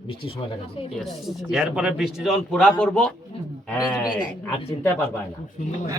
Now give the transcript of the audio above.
বৃষ্টির সময় লাগাচ্ছি। Yes. এরপরে বৃষ্টি যখন পুরা পড়বো, হ্যাঁ, আর চিন্তা পারবে না।